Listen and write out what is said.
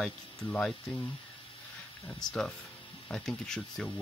Like the lighting and stuff. I think it should still work.